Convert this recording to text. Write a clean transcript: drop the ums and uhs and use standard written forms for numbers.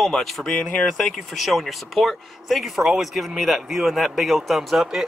Much for being here. Thank you for showing your support. Thank you for always giving me that view and that big old thumbs up. It